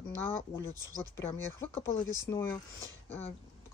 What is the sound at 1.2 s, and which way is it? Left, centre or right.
Speech, centre.